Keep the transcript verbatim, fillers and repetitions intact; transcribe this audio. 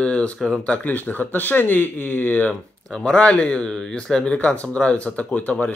Скажем так, личных отношений и морали. Если американцам нравится такой товарищ.